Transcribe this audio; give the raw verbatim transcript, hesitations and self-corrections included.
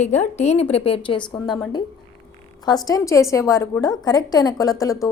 టీని ప్రిపేర్ చేసుకుందామండి. First time చేసేవారు కూడా కరెక్ట్ అయిన కొలతలతో.